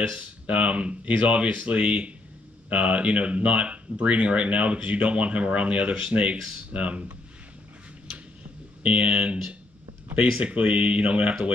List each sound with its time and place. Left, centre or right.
0.2 s speech: right
8.8 s speech: right